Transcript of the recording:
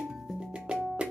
(no speech)